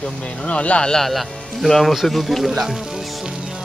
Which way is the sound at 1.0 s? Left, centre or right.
Centre.